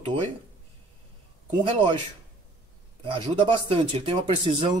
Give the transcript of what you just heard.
Toya com o relógio. Ajuda bastante, ele tem uma precisão.